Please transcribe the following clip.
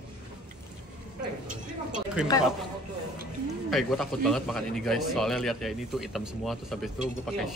Cream puff. Eh, gue takut banget makan ini, guys. Soalnya lihat ya, ini tuh hitam semua. Terus habis itu gue pakai.